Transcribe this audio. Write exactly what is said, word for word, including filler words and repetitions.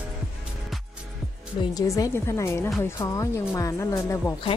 Luyện chữ Z như thế này nó hơi khó nhưng mà nó lên level khác.